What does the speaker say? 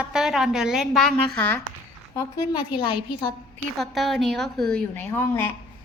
ตเตอร์ตอนเดินเล่นบ้างนะคะ เพราะขึ้นมาทีไรพี่พอตเตอร์นี้ก็คืออยู่ในห้องและ